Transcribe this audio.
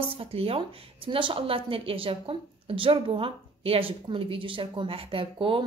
وصفه اليوم، نتمنى ان شاء الله تنال إعجابكم، تجربوها، يعجبكم الفيديو شاركوه مع احبابكم.